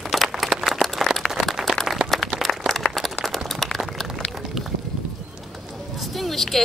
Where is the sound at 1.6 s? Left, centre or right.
Centre.